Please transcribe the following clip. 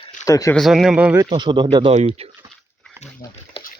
Так як за ними видно, що доглядають.